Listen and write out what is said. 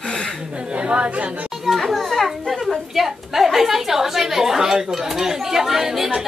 おばあちゃん。あのさ、ちょっと待って、じゃあバイバイしていこう。バイバイ。可愛い子だね。じゃあね。また。